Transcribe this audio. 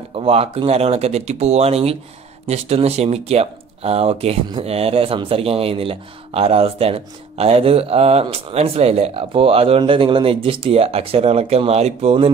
വാക്കും കാര്യങ്ങളൊക്കെ തെറ്റിപ്പോവുകയാണെങ്കിൽ ജസ്റ്റ് ഒന്ന് ക്ഷമിക്കുക. ഓക്കെ, നേരെ സംസാരിക്കാൻ കഴിയുന്നില്ല, ആ ഒരവസ്ഥയാണ്. അതായത് മനസ്സിലായില്ലേ? അപ്പോൾ അതുകൊണ്ട് നിങ്ങളൊന്ന് അഡ്ജസ്റ്റ് ചെയ്യുക, അക്ഷരങ്ങളൊക്കെ മാറിപ്പോകുന്നുണ്ട്.